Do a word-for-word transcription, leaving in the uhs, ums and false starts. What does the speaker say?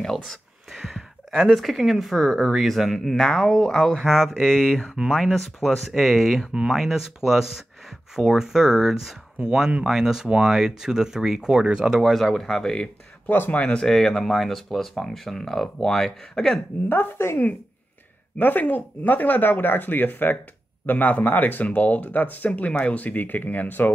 Else. And it's kicking in for a reason. Now I'll have a minus plus a minus plus four thirds, one minus y to the three quarters. Otherwise, I would have a plus minus a and a minus plus function of y. Again, nothing, nothing, will, nothing like that would actually affect the mathematics involved. That's simply my O C D kicking in. So